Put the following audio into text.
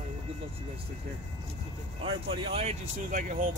Good luck to you guys. Take care. All right, buddy. I'll add you as soon as I get home.